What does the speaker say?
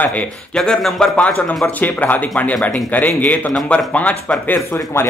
है कि अगर नंबर 5 और नंबर 6 पर हार्दिक पांड्या बैटिंग करेंगे तो नंबर 5 पर फिर सूर्यकुमार।